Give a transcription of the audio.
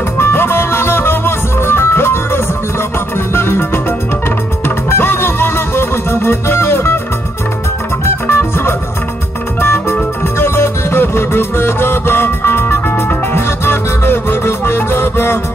Ọmọ mmiri na ọmọ osimiri, ejiri osimiri ọma mmiri. Oge ụfọdụ ma ọ bụ Chukwu nnebe. Sibata. Ikele dị n'obodo mmejaba. Iko dị n'obodo mmejaba.